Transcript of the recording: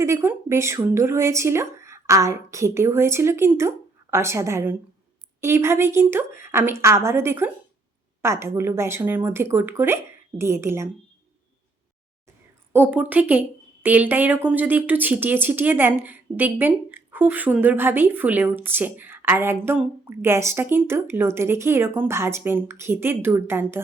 দেখুন বেশ সুন্দর হয়েছিল আর খেতেও হয়েছিল কিন্তু অসাধারণ। এইভাবেই কিন্তু আমি আবারও দেখুন পাতাগুলো বেসনের মধ্যে কোট করে দিয়ে দিলাম। ওপর থেকে তেলটা এরকম যদি একটু ছিটিয়ে ছিটিয়ে দেন, দেখবেন খুব সুন্দরভাবেই ফুলে উঠছে। আর একদম গ্যাসটা কিন্তু লোতে রেখে এরকম ভাজবেন, খেতে দুর্দান্ত।